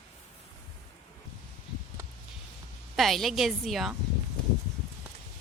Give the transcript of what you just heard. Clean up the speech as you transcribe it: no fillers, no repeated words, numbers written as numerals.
Böyle geziyor.